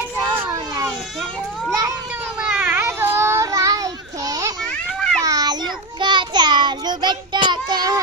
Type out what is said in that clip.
लट्टू मारो रहे थे, चालू का चालू बेटा।